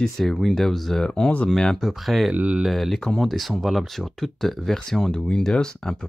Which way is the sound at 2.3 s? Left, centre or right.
Right.